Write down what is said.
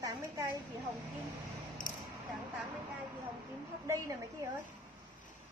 80k chị Hồng Kim. Trắng 80k chị Hồng Kim. Hot đi nè mấy chị ơi.